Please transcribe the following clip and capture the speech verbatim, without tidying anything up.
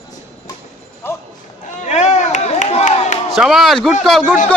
শাবাশ, good call, good call.